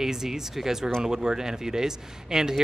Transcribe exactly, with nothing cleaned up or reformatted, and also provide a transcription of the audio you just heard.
A Zs because we're going to Woodward in a few days. And here.